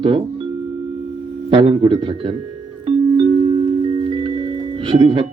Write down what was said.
পালন করে থাকেন। শুধু।